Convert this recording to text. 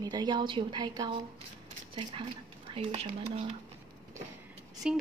你的要求太高。再看还有什么呢？新。